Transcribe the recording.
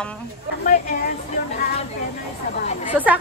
May S, yun ang Penoy Sabay. So sa